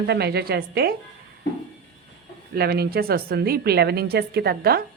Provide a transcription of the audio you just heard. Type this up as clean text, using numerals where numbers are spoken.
అంతా మెజర్ చేస్తే 11 ఇంచెస్ వస్తుంది. ఇప్పుడు 11 ఇంచెస్కి తగ్గ.